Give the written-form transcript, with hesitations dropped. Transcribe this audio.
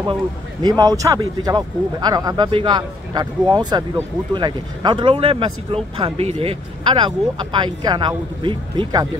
နေမာကိုချပြီးတေချာပေါက်ဂိုးပဲ။အဲ့တော့အမ်ဘပ်ပေကဒါတကူအောင်ဆက်ပြီးတော့ဂိုးသွင်းလိုက်တယ်။နောက်တစ်လုံးလဲမက်ဆီတစ်လုံးဖန်ပေးတယ်။အဲ့ဒါကိုအပိုင်ကန်တာကိုသူဘေးကန်ပစ်